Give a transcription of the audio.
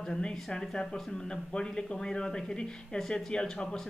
झन्डै 4.5%भन्दा बढीले कमाइरहँदाखेरि एसएचइएल 6%।